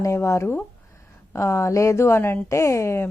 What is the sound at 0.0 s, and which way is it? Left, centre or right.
A woman's voice, left.